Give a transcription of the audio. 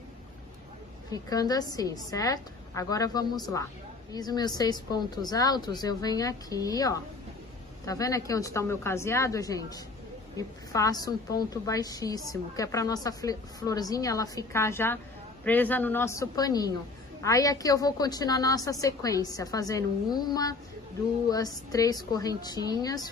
Ficando assim, certo? Agora vamos lá. Fiz os meus 6 pontos altos, eu venho aqui, ó. Tá vendo aqui onde tá o meu caseado, gente? E faço um ponto baixíssimo, que é pra nossa florzinha ela ficar já presa no nosso paninho. Aí aqui eu vou continuar nossa sequência, fazendo uma, duas, três correntinhas.